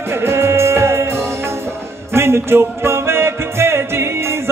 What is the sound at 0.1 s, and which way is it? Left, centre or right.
Music, right.